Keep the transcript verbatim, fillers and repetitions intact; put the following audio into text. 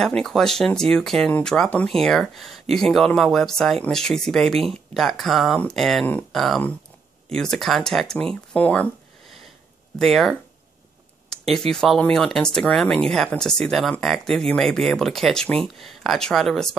Have any questions, you can drop them here. You can go to my website, Miss Treacy Baby dot com, and um, use the contact me form there. If you follow me on Instagram and you happen to see that I'm active, you may be able to catch me. I try to respond.